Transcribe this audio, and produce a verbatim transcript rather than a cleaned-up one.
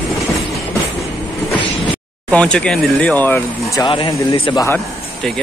पहुंच चुके हैं दिल्ली और जा रहे हैं दिल्ली से बाहर, ठीक है।